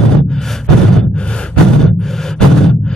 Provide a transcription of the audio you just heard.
(no speech)